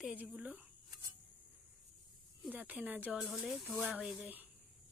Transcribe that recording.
তেজগুলো, যাতে না জল হলে ধোয়া হয়ে যায়।